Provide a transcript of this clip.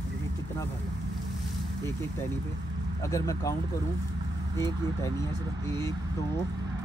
देखिए कितना फल है एक एक टहनी पे। अगर मैं काउंट करूं, एक ये टहनी है सिर्फ, 1 2।